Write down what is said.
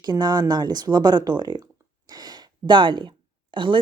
На аналіз в лабораторію. Далі.